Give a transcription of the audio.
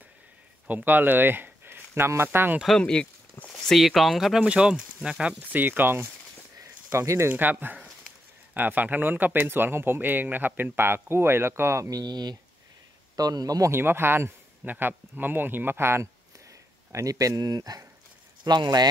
ผมก็เลย นำมาตั้งเพิ่มอีก 4 กล่องครับท่านผู้ชมนะครับ4กล่อง กล่องที่1ครับ ฝั่งทางโน้นก็เป็นสวนของผมเองนะครับเป็นป่ากล้วยแล้วก็มี ต้นมะม่วงหิมพานต์นะครับมะม่วงหิมพานต์ อันนี้เป็น ร่องแล้